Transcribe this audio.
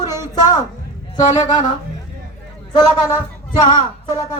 यायचा. चले का ना? चला का ना? चहा. चला का.